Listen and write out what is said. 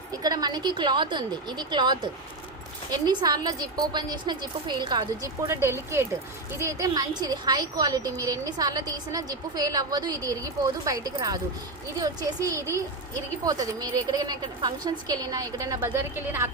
ఇక్కడ మనకి క్లాత్ ఉంది. ఇది క్లాత్ ఎన్నిసార్లు జిప్ ఓపెన్ చేసినా జిప్పు ఫెయిల్ కాదు. జిప్ కూడా డెలికేట్. ఇది అయితే మంచిది, హై క్వాలిటీ. మీరు ఎన్నిసార్లు తీసినా జిప్పు ఫెయిల్ అవ్వదు, ఇది ఇరిగిపోదు, బయటికి రాదు. ఇది వచ్చేసి ఇది ఇరిగిపోతుంది. మీరు ఎక్కడికైనా ఫంక్షన్స్కి వెళ్ళినా, ఎక్కడైనా బజార్కి వెళ్ళినా.